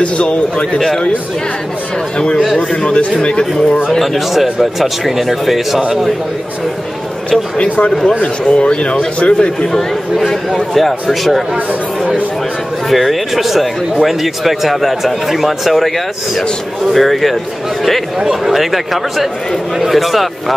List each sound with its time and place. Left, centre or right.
0.0 s speech: left
0.7 s speech: centre
2.1 s speech: left
4.0 s a man's voice: centre
7.2 s speech: left
10.1 s a man's voice: centre
12.9 s a man's voice: centre
18.2 s a man's voice: centre